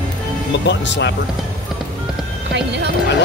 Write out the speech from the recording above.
I'm a button slapper. I know.